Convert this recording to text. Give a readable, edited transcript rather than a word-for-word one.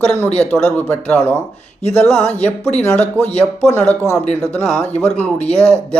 சுக்கிரனுடைய தொடர்பு பெற்றாலும் இதெல்லாம் எப்படி நடக்கும், எப்போ நடக்கும் அப்படின்றதுனா இவர்களுடைய